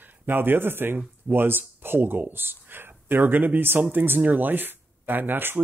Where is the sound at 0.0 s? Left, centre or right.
Right.